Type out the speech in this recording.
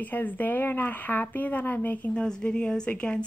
Because they are not happy that I'm making those videos again.